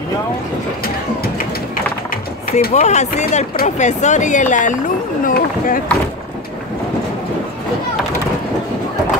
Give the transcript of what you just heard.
Si vos has sido el profesor y el alumno, Oscar.